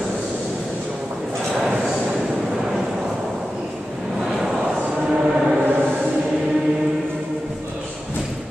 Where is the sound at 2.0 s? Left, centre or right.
Right.